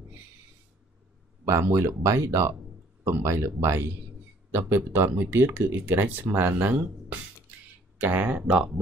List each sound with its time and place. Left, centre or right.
1.4 s speech: right
4.5 s speech: right
8.0 s speech: right